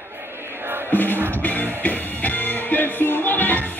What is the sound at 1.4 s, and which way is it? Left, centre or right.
Music, left.